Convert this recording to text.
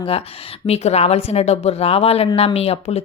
మీకు రావాల్సిన డబ్బు రావాలన్నా, మీ అప్పులు.